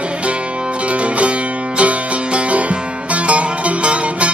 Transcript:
(no speech)